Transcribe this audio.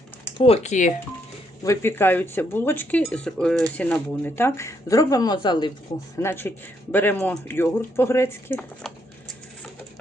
Поки випікаються булочки, сінабони, так, зробимо заливку. Значить, беремо йогурт по-грецьки.